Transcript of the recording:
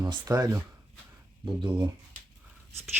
На стелю. Буду.